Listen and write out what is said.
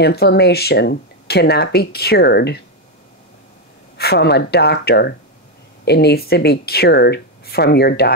Inflammation cannot be cured from a doctor. It needs to be cured from your diet.